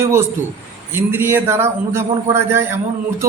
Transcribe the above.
বস্তু। ইন্দ্রিয়ের দ্বারা অনুধাবন করা যায় এমন মূর্ত।